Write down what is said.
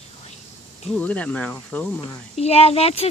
Oh, look at that mouth. Oh my. Yeah, that's a